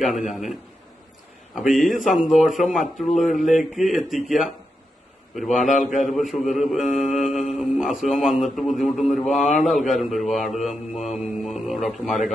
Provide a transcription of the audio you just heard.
ഞാൻ. അപ്പൊ ഈ സന്തോഷം മറ്റുള്ളവരിലേക്ക് എത്തിക്കുക. ഒരുപാട് ആൾക്കാർ ഇപ്പോൾ ഷുഗർ അസുഖം വന്നിട്ട് ബുദ്ധിമുട്ടുന്ന ഒരുപാട് ആൾക്കാരുണ്ട്. ഒരുപാട് ഡോക്ടർമാരെ.